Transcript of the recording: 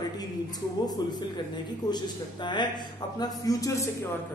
Needs को वो fulfil करने की कोशिश करता है, अपना फ्यूचर सिक्योर।